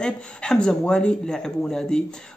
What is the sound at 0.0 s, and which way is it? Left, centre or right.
A man's voice, centre.